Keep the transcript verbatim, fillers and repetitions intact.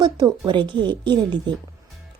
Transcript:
ಒಂಬತ್ತುವರೆಗೆ ಇರಲಿದೆ.